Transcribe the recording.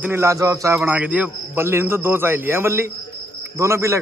इतनी लाजवाब चाय बना के दी बल्ली ने, तो दो चाय लिया बल्ली, दोनों पी।